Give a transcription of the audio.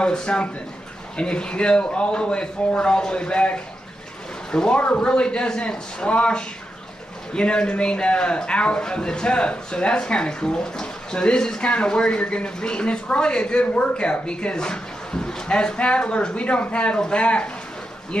It's something. And if you go all the way forward, all the way back, the water really doesn't slosh, you know what I mean, out of the tub. So that's kind of cool. So this is kind of where you're going to be. And it's probably a good workout because as paddlers, we don't paddle back, you